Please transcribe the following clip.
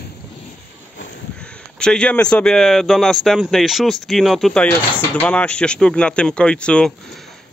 Przejdziemy sobie do następnej szóstki. No tutaj jest 12 sztuk na tym kojcu.